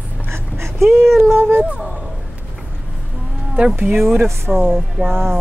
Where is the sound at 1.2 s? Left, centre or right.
Right.